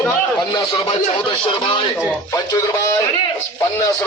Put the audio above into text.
50 रुपये, 1400 रुपये, 25 रुपये, 50.